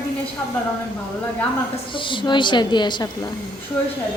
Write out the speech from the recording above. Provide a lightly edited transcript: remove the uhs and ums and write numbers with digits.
দিনে শাপলাটা অনেক ভালো লাগে আমার কাছে তো খুব। সরিষা দিয়ে শাপলা। সরিষা।